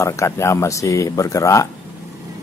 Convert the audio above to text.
Masyarakatnya masih bergerak.